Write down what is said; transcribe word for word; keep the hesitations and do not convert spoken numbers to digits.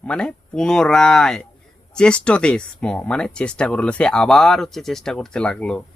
মানে পুনরায়, চেষ্টতে স্ম মানে চেষ্টা করলো, সে আবার হচ্ছে চেষ্টা করতে লাগলো।